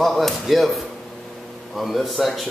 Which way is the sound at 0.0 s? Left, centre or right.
Centre.